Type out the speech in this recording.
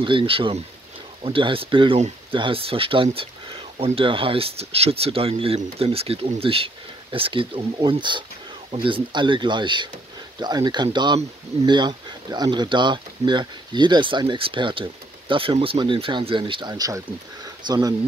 Regenschirm. Und der heißt Bildung, der heißt Verstand und der heißt: Schütze dein Leben, denn es geht um dich, es geht um uns und wir sind alle gleich. Der eine kann da mehr, der andere da mehr. Jeder ist ein Experte. Dafür muss man den Fernseher nicht einschalten, sondern